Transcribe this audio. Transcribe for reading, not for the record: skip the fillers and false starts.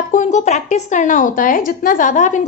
आपको इनको प्रैक्टिस करना होता है, जितना ज़्यादा आप इनको।